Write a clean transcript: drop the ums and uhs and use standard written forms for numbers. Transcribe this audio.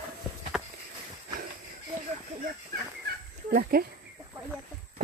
¿Las qué?